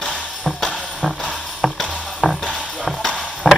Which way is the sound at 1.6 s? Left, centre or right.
Centre.